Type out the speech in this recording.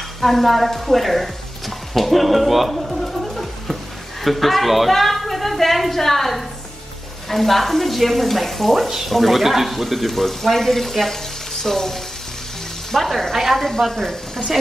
I'm not a quitter. Oh, wow. Fitness vlog. I'm back with a vengeance. I'm back in the gym with my coach. Okay, oh my gosh. What did you put? Why did it get so... Butter. I added butter. Kasi